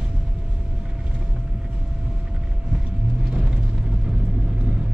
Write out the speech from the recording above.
(no speech)